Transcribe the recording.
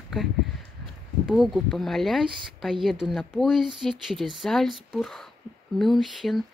Богу помолясь, поеду на поезде через Зальцбург, Мюнхен.